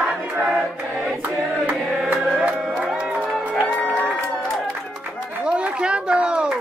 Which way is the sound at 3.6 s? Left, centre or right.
Left.